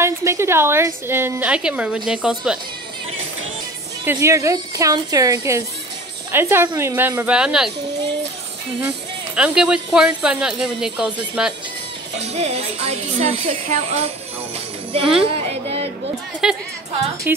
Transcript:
Make a dollars, and I can't remember with nickels, but because you're a good counter, because it's hard for me to remember, but I'm not. I'm good with quarters, but I'm not good with nickels as much. And this, I just have to count up there, and then we'll. He's